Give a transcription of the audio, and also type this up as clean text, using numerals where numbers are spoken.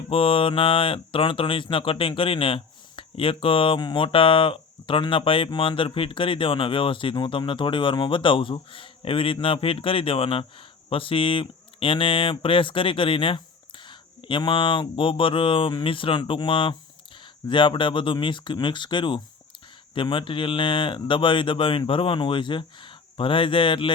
પાઇપના 3-3 ઇંચના કટિંગ કરીને એક મોટા ત્રણના પાઇપમાં અંદર ફિટ કરી દેવાના વ્યવસ્થિત. હું તમને થોડી વારમાં બતાવું છું. એવી રીતના ફિટ કરી દેવાના. પછી એને પ્રેસ કરી કરીને એમાં ગોબર મિશ્રણ, ટૂંકમાં જે આપણે આ બધું મિક્સ કર્યું તે મટીરિયલને દબાવી દબાવીને ભરવાનું હોય છે. ભરાઈ જાય એટલે.